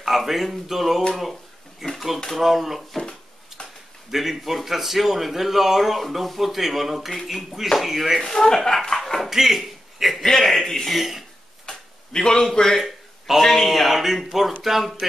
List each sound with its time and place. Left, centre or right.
0.0 s speech: centre
1.8 s a sound: centre
2.3 s speech: centre
3.0 s dishes: left
4.1 s speech: centre
8.2 s a man's voice: centre
8.9 s a sound: centre
9.3 s a man's voice: centre
10.2 s a man's voice: centre
10.9 s speech: centre
11.6 s a sound: left
12.5 s speech: centre
13.5 s speech: centre